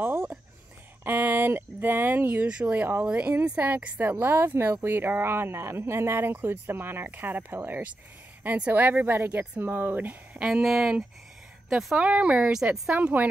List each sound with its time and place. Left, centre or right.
0.0 s a sound: right
1.0 s speech: right
10.4 s speech: centre
11.9 s speech: right